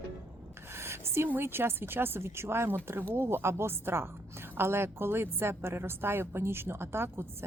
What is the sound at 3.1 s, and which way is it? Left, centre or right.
A woman's voice, right.